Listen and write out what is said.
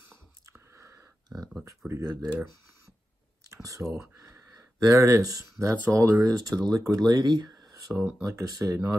That looks pretty good there. So there it is. That's all there is to the Liquid Lady. So like I say, not